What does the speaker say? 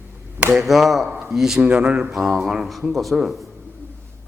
내가 20년을 방황을 한 것을.